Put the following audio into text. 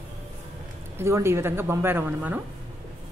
ఇదిగోండి, ఈ విధంగా బొంబాయి రవ్వను మనం.